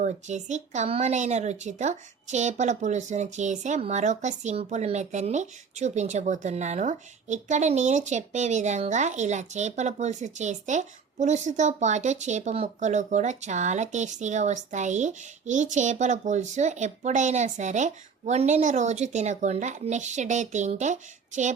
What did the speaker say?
వచ్చేసి కమ్మనైన రుచితో చేపల పులుసును చేసే మరొక సింపుల్ మెథడ్ని చూపించబోతున్నాను. ఇక్కడ నేను చెప్పే విధంగా ఇలా చేపల పులుసు చేస్తే పులుసుతో పాటు చేప ముక్కలు కూడా చాలా టేస్టీగా వస్తాయి. ఈ చేపల పులుసు ఎప్పుడైనా సరే వండిన రోజు తినకుండా నెక్స్ట్ డే తింటే చేప.